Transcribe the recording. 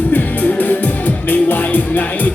ไม่ว่ายังไง